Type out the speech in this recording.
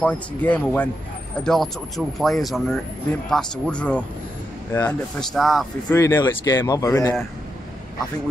Point in game when Adore took two players on and didn't pass to Woodrow. Yeah. End at first half. 3-0, it's game over, isn't it? I think.